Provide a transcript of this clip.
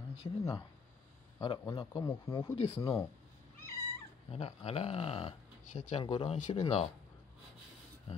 何してるな。あら、お腹もふもふですの。あら、あら、しゃちゃんごろんしてるの。